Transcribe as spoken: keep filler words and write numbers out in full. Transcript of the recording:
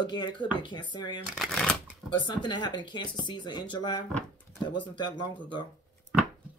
Again, it could be a Cancerian, but something that happened in Cancer season in July. That wasn't that long ago.